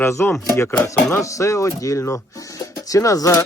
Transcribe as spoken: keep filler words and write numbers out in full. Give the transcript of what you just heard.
Разом якраз у нас все отдільно. Ціна за